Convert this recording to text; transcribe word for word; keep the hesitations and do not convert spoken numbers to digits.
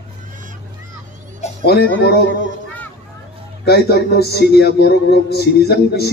অনেক বড় কাইতরনো সিনিয়া বড় বড় সিনিজাং।